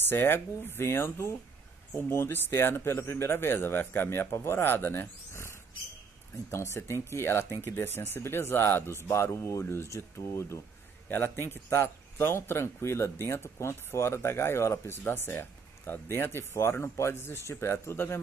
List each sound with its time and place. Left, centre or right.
0.1 s a man's voice: left